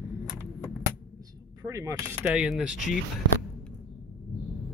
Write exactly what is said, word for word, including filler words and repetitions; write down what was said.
This will pretty much stay in this Jeep.